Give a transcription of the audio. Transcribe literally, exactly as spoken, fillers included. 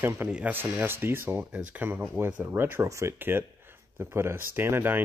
Company S and S Diesel has come out with a retrofit kit to put a Stanadyne